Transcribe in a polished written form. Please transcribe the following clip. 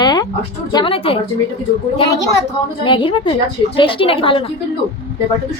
হ্যাঁ, কেমন হয়েছে? আশ্চর্য, আমার যে মেয়েটাকে জোর করে ম্যাগির মতো। খাওয়ানো যায়, ম্যাগির মতো? সে আজ স্বেচ্ছায় টেস্টি নাকি ভালো না? খেয়ে ফেললো। ব্যাপারটা তো।